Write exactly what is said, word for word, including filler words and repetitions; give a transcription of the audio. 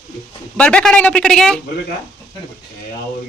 ಬರ್ಬೇಕಣ್ಣ ಇನ್ನೊಬ್ರ ಕಡೆಗೆ. ಬರ್ಬೇಕಾ? ಅವ್ರಿಗೆ.